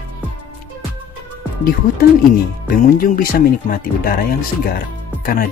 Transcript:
Di hutan ini, pengunjung bisa menikmati udara yang segar karena